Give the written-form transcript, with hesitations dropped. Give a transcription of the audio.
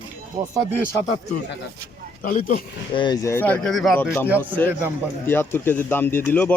বস্তা দিয়ে 77, তাহলে তো এই যে এটা 4 কেজি বাদ দিয়ে 73 দরদাম হচ্ছে। কেজি দাম পাবে। 73 কেজির দাম দিয়ে দিল।